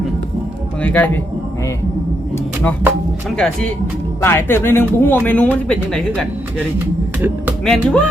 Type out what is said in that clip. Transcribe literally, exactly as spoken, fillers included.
นี่เบิ่งใกล้ๆพี่นี่ เนาะมันก็สิหลายเติบในอยหนึงบ่ฮู้ว่าเมนูมันสิเป็นจังไดคือกันเดี๋ยวนี้ แม่นอยู่บ่